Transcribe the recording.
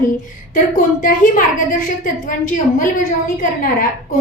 तर कोणत्याही मार्गदर्शक तत्वांची अंमलबजावणी करणारा.